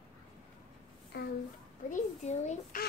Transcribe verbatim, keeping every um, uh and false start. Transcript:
Um, what are you doing?